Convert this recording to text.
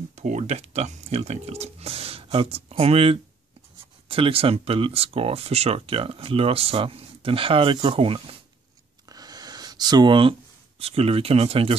På detta helt enkelt. Att om vi till exempel ska försöka lösa den här ekvationen så skulle vi kunna tänka.